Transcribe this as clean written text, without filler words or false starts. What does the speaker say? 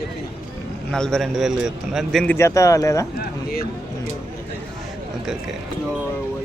42,000 చెప్తున్నా. దీనికి జత లేదా? Okay okay.